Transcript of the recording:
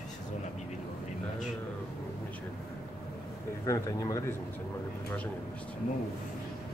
Сезона объявили во время матча. Замечательно. Регламент они не могли изменить, они могли предложение внести. Ну,